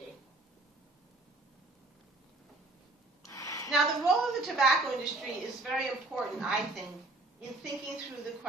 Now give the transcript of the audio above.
Now, the role of the tobacco industry is very important, I think, in thinking through the question.